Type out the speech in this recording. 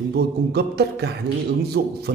Chúng tôi cung cấp tất cả những ứng dụng phần.